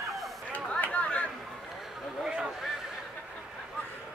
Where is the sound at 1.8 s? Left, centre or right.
Centre.